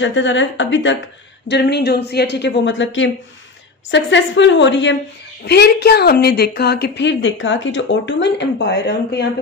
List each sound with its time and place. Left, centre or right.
0.0 s a woman's voice: left